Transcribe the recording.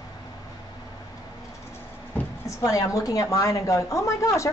It's funny, I'm looking at mine and going, oh my gosh,